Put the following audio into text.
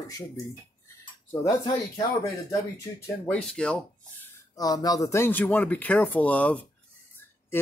It should be. So that's how you calibrate a W210 weigh scale. Now the things you want to be careful of.